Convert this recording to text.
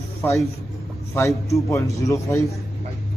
552.05।